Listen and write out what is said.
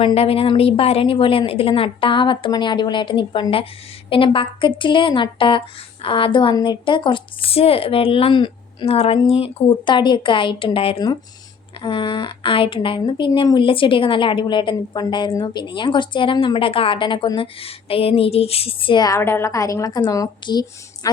പിന്നെ നമ്മുടെ ഈ ഭരണി പോലെ ഇതിൽ നട്ട ആ 10 മണി അടിപൊളിയായിട്ട് നിൽപ്പുണ്ട്. പിന്നെ ബക്കറ്റിൽ നട്ട അത് വന്നിട്ട് കുറച്ച് വെള്ളം നിറഞ്ഞ് കൂത്താടിയൊക്കെ ആയിട്ടുണ്ടായിരുന്നു. പിന്നെ മുല്ലച്ചെടിയൊക്കെ നല്ല അടിപൊളിയായിട്ട് നിൽപ്പുണ്ടായിരുന്നു. പിന്നെ ഞാൻ കുറച്ച് നേരം നമ്മുടെ ഗാർഡനൊക്കെ ഒന്ന് നിരീക്ഷിച്ച് അവിടെയുള്ള കാര്യങ്ങളൊക്കെ നോക്കി.